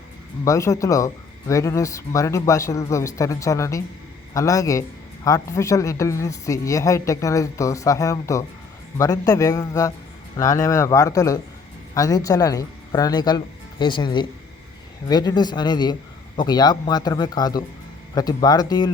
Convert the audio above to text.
భవిష్యత్తులో వేటు న్యూస్ మరిన్ని భాషలతో విస్తరించాలని, అలాగే artificial intelligence AI టెక్నాలజీతో సహాయంతో మరింత వేగంగా నాణ్యమైన వార్తలు అందించాలని ప్రణాళికలు వేసింది. వేటు న్యూస్ అనేది ఒక యాప్ మాత్రమే కాదు, ప్రతి భారతీయులు.